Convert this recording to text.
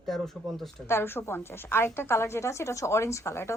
1350 টাকা। 1350। আরেকটা কালার যেটা আছে, এটা হচ্ছে অরেঞ্জ কালার, এটা।